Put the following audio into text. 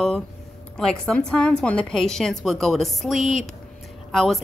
Like sometimes when the patients would go to sleep, I was